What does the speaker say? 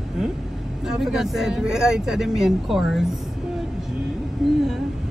Hmm? I forgot said we ate the main course. Yeah.